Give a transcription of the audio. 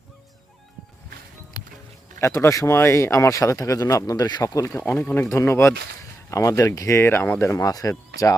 এতটা সময় আমার সাথে থাকার জন্য আপনাদের সকলকে অনেক অনেক ধন্যবাদ। আমাদের ঘের, আমাদের মাছের চাষ।